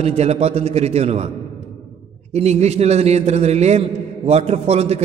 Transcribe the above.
ಜಲಪಾತ ಅಂತ ಕರಿತೇವೆ ನಾವು. ಇನ್ನು ಇಂಗ್ಲೀಷ್ನಲ್ಲಿ ಅದನ್ನು ಏನಂತಾರೆ ಅಂದ್ರೆ ಇಲ್ಲಿ ವಾಟರ್ ಫಾಲ್ ಅಂತ.